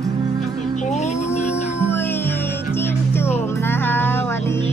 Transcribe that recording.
อุ้ยจิ้มจุ่มนะคะ วันนี้